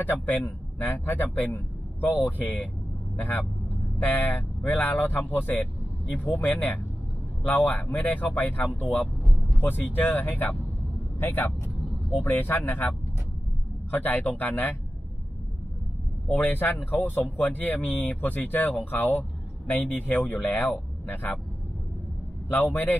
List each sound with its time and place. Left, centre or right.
0.0 s speech: left
4.6 s speech: left
9.0 s vehicle: centre
9.6 s speech: left
16.3 s speech: left
22.5 s speech: left